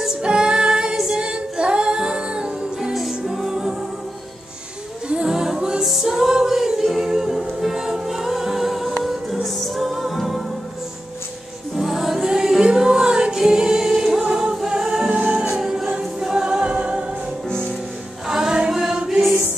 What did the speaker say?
Rise and thunders roar, I will soar with you above the storm. Father, you are King over the flood. I will be.